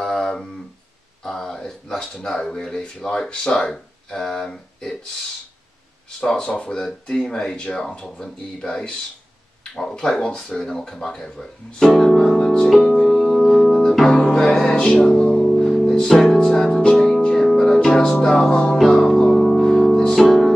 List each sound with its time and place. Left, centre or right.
0.0 s a sound: centre
1.2 s speech: centre
6.2 s speech: centre
11.8 s music: centre
12.6 s music: centre
13.0 s organ: centre
14.1 s music: centre
15.4 s music: centre